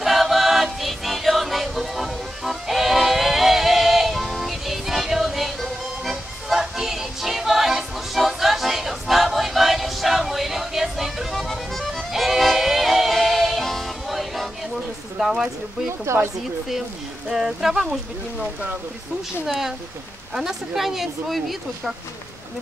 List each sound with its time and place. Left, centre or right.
0.0 s music: centre
15.1 s a sound: centre
15.9 s a woman's voice: right
17.3 s speech: centre
19.4 s speech: centre